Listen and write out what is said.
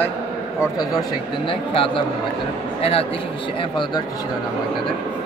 Orta, zor şeklinde kağıtlar bulunmaktadır. En az 2 kişi, en fazla 4 kişiyle oynanmaktadır.